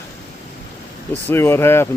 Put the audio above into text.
Let's see what happens.